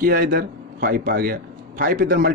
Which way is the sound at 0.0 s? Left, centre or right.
Right.